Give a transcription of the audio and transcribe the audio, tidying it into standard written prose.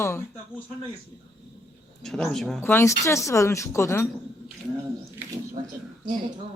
있다고 설명했습니다. 쳐다보지 마. 고양이 스트레스 받으면 죽거든.